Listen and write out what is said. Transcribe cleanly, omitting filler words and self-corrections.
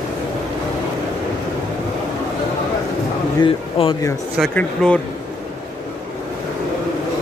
ये आ गया second floor.